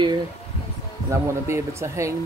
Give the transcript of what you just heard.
And I want to be able to hang.